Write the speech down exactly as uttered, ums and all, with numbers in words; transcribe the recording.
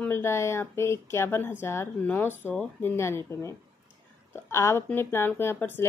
मिल रहा है यहाँ पे इक्यावन हज़ार नौ सौ निन्यानवे रुपये में। तो आप अपने प्लान को यहाँ पर सिलेक्ट।